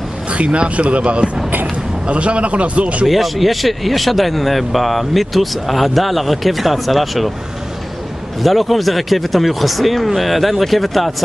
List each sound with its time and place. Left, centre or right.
0.3 s speech: right
3.1 s speech: centre
8.4 s speech: centre